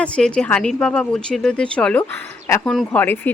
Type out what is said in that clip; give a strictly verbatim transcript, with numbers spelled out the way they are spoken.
আছে যে হানির বাবা বলছিল যে চলো এখন ঘরে ফিরে।